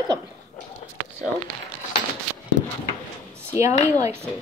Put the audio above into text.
Like him. So, see how he likes it.